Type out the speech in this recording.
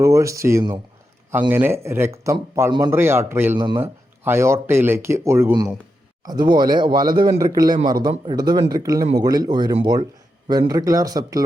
Reverse ചെയ്യുന്നു. അങ്ങനെ രക്തം പൾമണറി ആർട്ടറിയിൽ നിന്ന് അയോർട്ടയിലേക്ക് ഒഴുകുന്നു. അതുപോലെ വലത് വെൻട്രിക്കിളിലെ മർദ്ദം ഇടത് വെൻട്രിക്കിളിന് മുകളിൽ ഉയരുമ്പോൾ വെൻട്രിക്കുലാർ സെപ്റ്റൽ